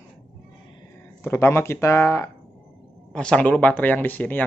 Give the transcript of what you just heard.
Terutama kita pasang dulu baterai yang di sini, yang